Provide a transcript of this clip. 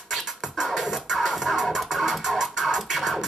(no speech)